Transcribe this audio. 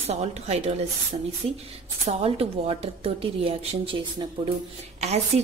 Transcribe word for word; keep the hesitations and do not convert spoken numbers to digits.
Salt hydrolysis అనేసి salt water తోటి reaction చేసినప్పుడు యాసిడ్.